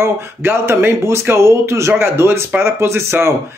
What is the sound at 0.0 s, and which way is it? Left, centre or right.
Speech, right.